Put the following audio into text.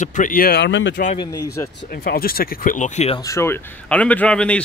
Yeah, I remember driving these at, in fact, I'll just take a quick look here, I'll show you. I remember driving these.